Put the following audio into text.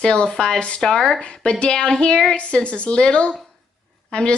Still a 5-star. But down here, since it's little, I'm just